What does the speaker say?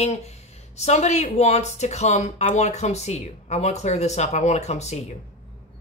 Somebody wants to come. I want to come see you. I want to clear this up. I want to come see you.